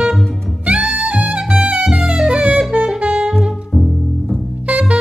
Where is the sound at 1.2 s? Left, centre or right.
Right.